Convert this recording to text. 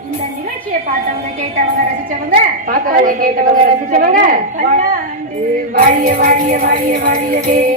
இந்த நிகழ்ச்சியை பார்த்தவங்க, கேட்டவங்க, ரசிச்சவங்க, பார்த்தவங்க, கேட்டவங்க, ரசிச்சவங்க பல்லாண்டு வாழிய வாழிய வாழிய வாழியவே.